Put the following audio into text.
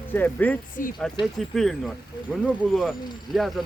Це бич, а це ціпильно. Воно було зв'язано.